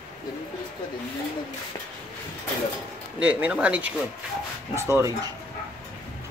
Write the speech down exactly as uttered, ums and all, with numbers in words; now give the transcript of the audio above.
Yan, increase pa din. Hindi nag... Hindi, minamanage ko eh. Yung storage.